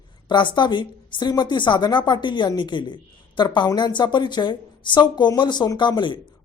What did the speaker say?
प्रास्ताविक श्रीमती साधना पाटील यांनी केले, तर पाहुण्यांचा परिचय सौ कोमल सोनकांबळे.